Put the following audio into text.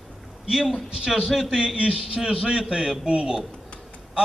Їм ще жити і ще жити було б.